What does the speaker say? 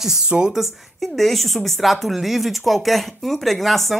Soltas e deixe o substrato livre de qualquer impregnação.